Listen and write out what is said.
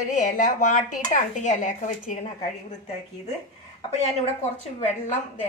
ഒരു ഇല വാട്ടിയിട്ടാണ് ഈ ഇലയൊക്കെ വെച്ചിരിക്കണ, കഴുകി വൃത്തിയാക്കിയത്. അപ്പോൾ ഞാനിവിടെ കുറച്ച് വെള്ളം.